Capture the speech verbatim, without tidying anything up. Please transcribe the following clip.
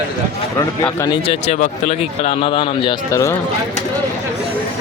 అక్కడి నుంచి వచ్చే భక్తులకి ఇక్కడ అన్నదానం చేస్తారు.